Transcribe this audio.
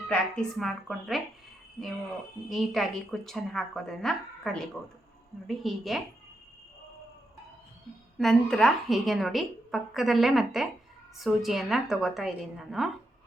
Practice ಮಾಡಿಕೊಂಡ್ರೆ ನೀವು ನೀಟಾಗಿ ಕುಚ್ಚನ್ನು ಹಾಕೋದನ್ನು ಕಲಿಬೋದು. ನೋಡಿ ಹೀಗೆ. ನಂತರ ಹೀಗೆ ನೋಡಿ, ಪಕ್ಕದಲ್ಲೇ ಮತ್ತೆ ಸೂಜಿಯನ್ನು ತಗೋತಾ ಇದ್ದೀನಿ ನಾನು.